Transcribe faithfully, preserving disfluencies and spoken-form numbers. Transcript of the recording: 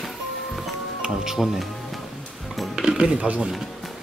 아유, 죽었네. 케일린 다 죽었네.